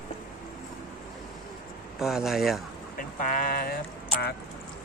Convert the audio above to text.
ปลาอะไรอ่ะ เป็นปลานะครับปลา